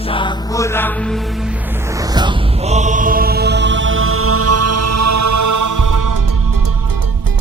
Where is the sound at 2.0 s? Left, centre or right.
Centre; by 6.1 s right.